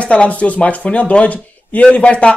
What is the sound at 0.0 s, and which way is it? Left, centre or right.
Speech, left.